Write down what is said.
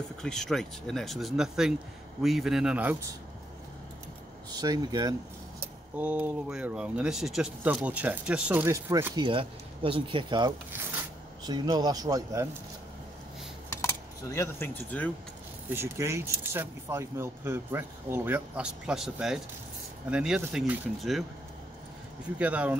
Perfectly straight in there, so there's nothing weaving in and out. Same again, all the way around. And this is just a double check, just so this brick here doesn't kick out, so you know that's right then. So the other thing to do is your gauge, 75 mil per brick all the way up, that's plus a bed. And then the other thing you can do, if you get that on